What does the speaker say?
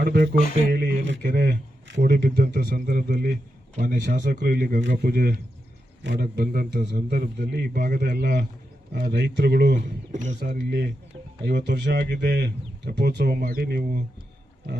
ಮಾಡಬೇಕು ಅಂತ ಹೇಳಿ ಏನು ಕೆರೆ ಕೋಡಿ ಬಿದ್ದಂಥ ಸಂದರ್ಭದಲ್ಲಿ ಮಾನ್ಯ ಶಾಸಕರು ಇಲ್ಲಿ ಗಂಗಾ ಪೂಜೆ ಮಾಡೋಕ್ಕೆ ಬಂದಂಥ ಸಂದರ್ಭದಲ್ಲಿ ಈ ಭಾಗದ ಎಲ್ಲ ರೈತರುಗಳು, ಇಲ್ಲ ಸರ್, ಇಲ್ಲಿ 50 ವರ್ಷ ಆಗಿದೆ ತೆಪ್ಪೋತ್ಸವ ಮಾಡಿ, ನೀವು.